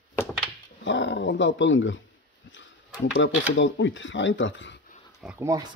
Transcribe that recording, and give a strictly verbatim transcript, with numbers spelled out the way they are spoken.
A, am dat pe lângă. Nu prea pot să dau. Uite, a intrat. Acum.